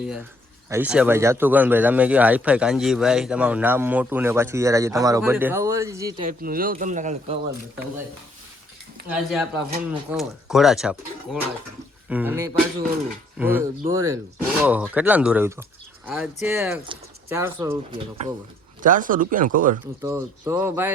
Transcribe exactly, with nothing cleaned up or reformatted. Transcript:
યાર. હૈસે ભાઈ, જાતું ગણ ભાઈ, તમે કહો હાઈફાઈ કાનજીભાઈ, તમારું નામ મોટું ને પાછું યાર આજે તમારો બર્થડે. કવર જી ટાઈપનું જો, તમને ખાલી કવર બતાવું ભાઈ. આજે આપણા ફોનનું કવર. ઘોડા છાપ. ઘોડા છે. અને પાછું ઓલું દોરેલું. ઓહો, કેટલાનું દૂર આવ્યું તો? આ છે ચારસો રૂપિયાનું કવર. ચારસો રૂપિયાનું કવર? તો તો ભાઈ.